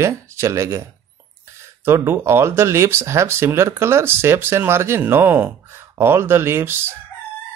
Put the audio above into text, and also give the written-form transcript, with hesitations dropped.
चले गए। तो do all the leaves have similar colour, shapes and margin? No, all the leaves.